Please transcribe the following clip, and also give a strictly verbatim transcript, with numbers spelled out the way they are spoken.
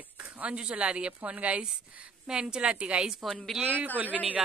अंजू चला रही है फोन गाइस, मैं नहीं चलाती गाइस फोन बिल्कुल भी नहीं।